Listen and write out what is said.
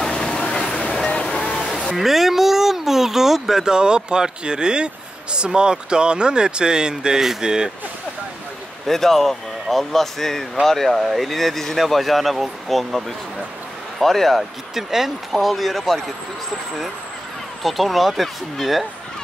Memurun bulduğu bedava park yeri Smaug Dağı'nın eteğindeydi. Bedava mı? Allah senin var ya eline dizine bacağına koluna üstüne. Var ya gittim en pahalı yere park ettim sırf senin toton rahat etsin diye.